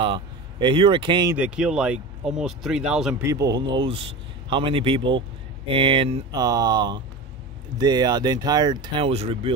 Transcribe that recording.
A hurricane that killed like almost 3,000 people, who knows how many people, and the entire town was rebuilt.